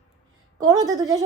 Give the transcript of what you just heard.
कोण होतं तुझ्या?